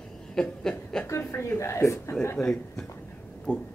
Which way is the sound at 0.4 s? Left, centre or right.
Centre.